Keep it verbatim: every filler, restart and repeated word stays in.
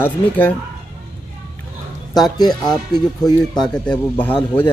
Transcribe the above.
लाजमी खाएँ ताकि आपकी जो खोई हुई ताकत है वो बहाल हो जाए।